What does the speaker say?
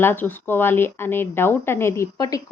ఎలా చూసుకోవాలి అనే డౌట్ అనేది ఇప్పటికి.